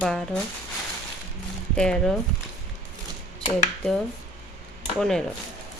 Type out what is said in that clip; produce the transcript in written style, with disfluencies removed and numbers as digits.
12, 13, 14, 15।